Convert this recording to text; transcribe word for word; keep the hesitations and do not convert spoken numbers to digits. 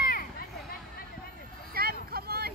Sam, come on.